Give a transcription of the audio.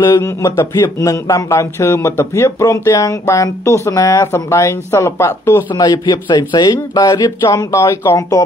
លើងមិត្តភាព និងដាំដើមឈើមិត្តភាព ព្រមទាំងបានទស្សនាសម្ដែងសិល្បៈទស្សនីយភាពផ្សេងៗ ដែលរៀបចំដោយកងទ័ព។